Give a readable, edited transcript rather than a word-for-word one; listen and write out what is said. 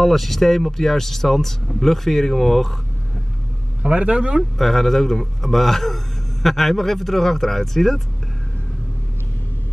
Alle systemen op de juiste stand. Luchtvering omhoog. Gaan wij dat ook doen? Wij gaan dat ook doen. Maar hij mag even terug achteruit. Zie je dat?